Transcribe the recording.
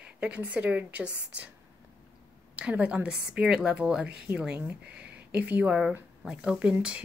They're considered just kind of like on the spirit level of healing. If you are like open